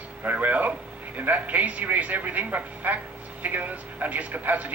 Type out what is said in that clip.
Very well. In that case, erase everything but facts, figures, and his capacity.